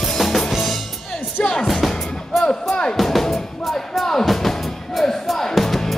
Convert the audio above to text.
It's just a fake, make no mistake.